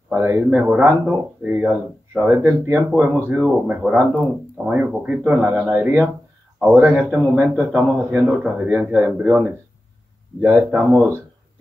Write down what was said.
Para ir mejorando, y a través del tiempo hemos ido mejorando un tamaño un poquito en la ganadería. Ahora en este momento estamos haciendo transferencia de embriones. Ya estamos